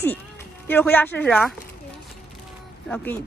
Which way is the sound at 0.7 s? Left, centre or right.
Centre.